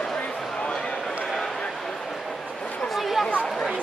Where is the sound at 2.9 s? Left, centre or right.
Centre.